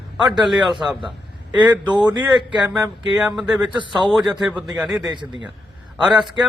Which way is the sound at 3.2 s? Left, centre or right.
Centre.